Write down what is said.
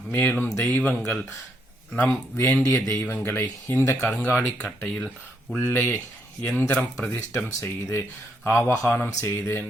மேலும் தெய்வங்கள், நம் வேண்டிய தெய்வங்களை இந்த கருங்காலி கட்டையில் உள்ளே எந்திரம் பிரதிஷ்டம் செய்து ஆவாகனம் செய்து.